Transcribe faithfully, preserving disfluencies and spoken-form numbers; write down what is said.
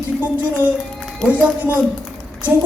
김범준 의장님은 조국.